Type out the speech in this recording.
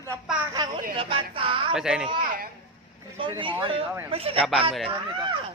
ศิลปะค่ะคุณศิลปะจ้า ไปใส่นี่ ตรงนี้คือไม่ใช่ กลับบ้านเมื่อไหร่